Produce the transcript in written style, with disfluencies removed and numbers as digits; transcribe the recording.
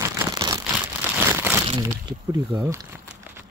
이렇게 뿌리가